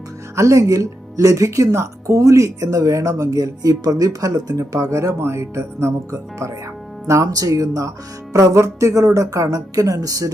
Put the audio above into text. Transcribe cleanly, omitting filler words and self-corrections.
അല്ലെങ്കിൽ ലഭിക്കുന്ന കൂലി എന്ന് വേണമെങ്കിൽ ഈ പ്രതിഫലത്തിന് പകരമായിട്ട് നമുക്ക് പറയാം. നാം ചെയ്യുന്ന പ്രവൃത്തികളുടെ കണക്കിനനുസരിച്ച്.